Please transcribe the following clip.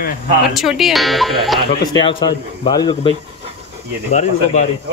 और छोटी है। Focus, stay outside. बाहर ही रुको भाई, बाहर ही रुको, बाहर ही।